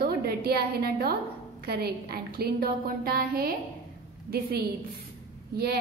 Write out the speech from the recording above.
तो डर्टी आहे ना dog? Correct. And clean dog कोणता आहे? This is.